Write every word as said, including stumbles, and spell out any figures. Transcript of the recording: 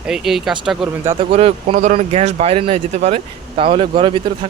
এই এই কাজটা করবেন, যাতে করে কোনো ধরনের গ্যাস বাইরে না যেতে পারে। তাহলে ঘরের ভিতরে থাক।